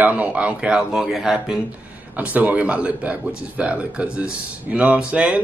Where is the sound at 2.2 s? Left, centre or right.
Right.